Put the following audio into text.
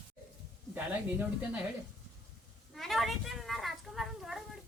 Dialogue ನೀನು ಹೊಡಿತೇನ ಹೇಳಿ. ನಾನೇ ಹೊಡಿತೇನೆ, ನಾ ರಾಜ್ಕುಮಾರ್ ಒಂದು ಹೊಡೆದು.